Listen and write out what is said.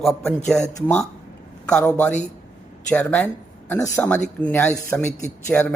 પંચાયતમાં કારોબારી ચેરમેન અને સામાજિક ન્યાય સમિતિ ચેરમેન.